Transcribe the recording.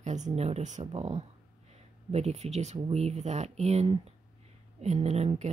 as noticeable. But if you just weave that in, and then I'm going